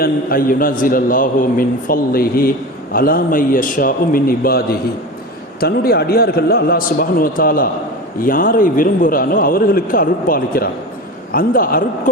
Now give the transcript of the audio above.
ஐயுனஸிலல்லாஹு மின் ஃபல்லிஹி அலா மையஷாஉ மின் இபாதிஹி. தன்னுடைய அடியார்கள்ல அல்லாஹ் சுப்ஹானஹு வ தஆலா யாரை விரும்புகிறானோ அவர்களுக்கு அருட்பாலிக்கிறான். அந்த.